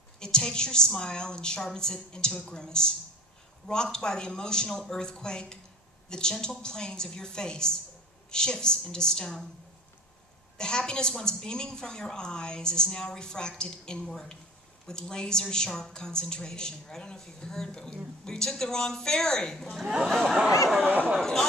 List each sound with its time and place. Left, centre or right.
0.2 s a woman's voice: centre
10.6 s a woman's voice: centre
19.8 s speech: centre
20.1 s a woman's voice: centre
20.8 s speech: right
21.2 s a woman's voice: centre